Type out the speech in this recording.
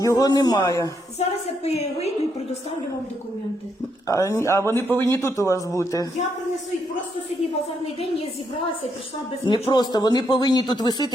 Його немає. Зараз я вийду і предоставлю вам документи. А вони повинні тут у вас бути. Я принесу їх, просто сьогодні базарний день, я зібралася і прийшла без Не просто, вони повинні тут висіти.